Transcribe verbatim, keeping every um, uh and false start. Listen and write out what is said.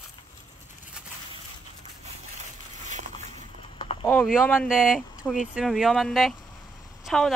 어, 위험한데. 저기 있으면 위험한데. 차 오자.